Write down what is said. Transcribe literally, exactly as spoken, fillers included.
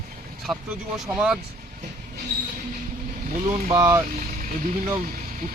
ছাত্র যুব সমাজ বলুন বা এই বিভিন্ন।